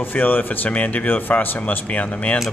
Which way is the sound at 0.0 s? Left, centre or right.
Left.